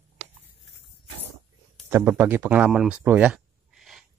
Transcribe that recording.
Kita berbagi pengalaman Mas Bro ya.